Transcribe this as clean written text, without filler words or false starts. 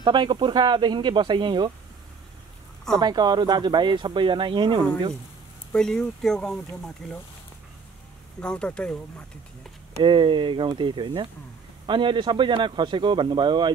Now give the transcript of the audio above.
तपाईँको पुर्खादेखिकै बसाइ यहीँ हो? तपाईँको अरू दाजुभाइ सबैजना यहीँ नै हुनुहुन्थ्यो? पहिले त्यो गाउँ थियो माथिल्लो गाउँ त त्यही हो, माथि थियो। ए गाउँ त्यही थियो होइन? अनि अहिले सबैजना खसेको भन्नुभयो।